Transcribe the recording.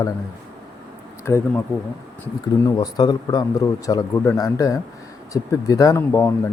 అనేది. ఇక్కడైతే మాకు ఇక్కడ ఉన్న వస్తాదులు కూడా అందరూ చాలా గుడ్ అండి. అంటే చెప్పే విధానం బాగుందండి.